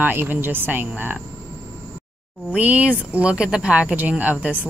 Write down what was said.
Not even just saying that. Please look at the packaging of this